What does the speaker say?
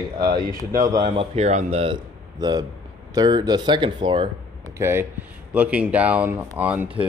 You should know that I'm up here on the second floor, okay, looking down onto